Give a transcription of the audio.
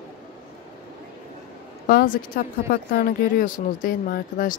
Bazı kitap kapaklarını görüyorsunuz değil mi arkadaşlar?